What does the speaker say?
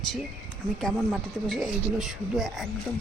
আমি কেমন মাটিতে বসে, এইগুলো শুধু একদম।